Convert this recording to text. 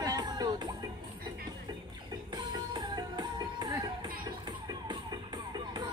Load.